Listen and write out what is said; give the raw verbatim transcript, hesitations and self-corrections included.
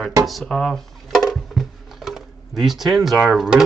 Start this off. These tins are really